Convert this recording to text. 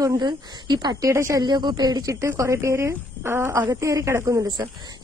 ഈ പട്ടിയുടെ ശല്യമൊക്കെ പേടിച്ചിട്ട് കുറെ പേര് അകത്തേറി കിടക്കുന്നുണ്ട് സർ.